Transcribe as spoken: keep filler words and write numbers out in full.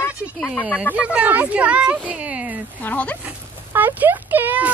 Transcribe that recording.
Chicken. Your mama's got a chicken. You wanna hold it? I took it.